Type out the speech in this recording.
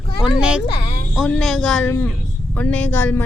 1.25.